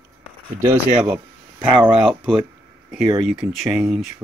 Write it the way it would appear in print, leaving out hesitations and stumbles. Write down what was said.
It does have a power output here you can change.